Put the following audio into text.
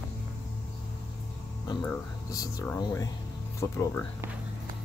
Remember, this is the wrong way. Flip it over.